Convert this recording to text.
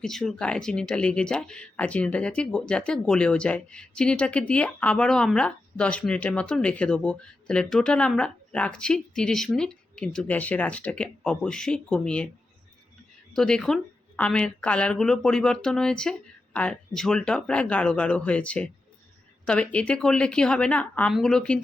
কিছুর গায়ে চিনিটা লেগে যায় আর চিনিটা যাতে গলেও যায়। চিনিটাকে দিয়ে আবারও আমরা 10 মিনিটের মতন রেখে দেবো। তাহলে টোটাল আমরা রাখছি 30 মিনিট, কিন্তু গ্যাসের আঁচটাকে অবশ্যই কমিয়ে। তো দেখুন, আমের কালারগুলো পরিবর্তন হয়েছে আর ঝোলটাও প্রায় গাঢ় গাঢ় হয়েছে। তবে এতে করলে কি হবে না, আমগুলো কিন্তু